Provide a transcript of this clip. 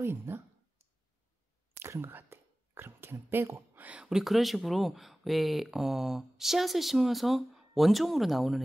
있나? 그런 것 같아. 그럼 걔는 빼고. 우리 그런 식으로 왜 씨앗을 심어서 원종으로 나오는.